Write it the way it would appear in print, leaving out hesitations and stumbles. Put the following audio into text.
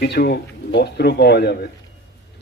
কিছু বস্ত্র পাওয়া যাবে।